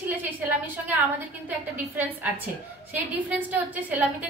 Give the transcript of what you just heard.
সেই সেলামির সঙ্গে আমাদের কিন্তু একটা ডিফারেন্স আছে। সেই ডিফারেন্সটা হচ্ছে সেলামিতে